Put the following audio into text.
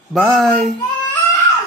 Bye.